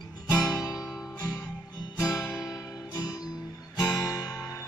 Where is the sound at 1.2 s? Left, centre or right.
Left.